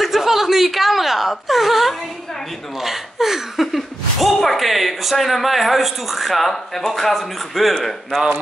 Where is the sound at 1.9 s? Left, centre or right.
Centre.